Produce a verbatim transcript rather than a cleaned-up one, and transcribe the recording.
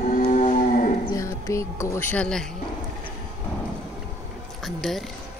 यहाँ पे गौशाला है अंदर।